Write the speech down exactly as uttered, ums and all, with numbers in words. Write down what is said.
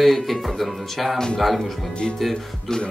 Kaip pradedančiajam galima išbandyti du.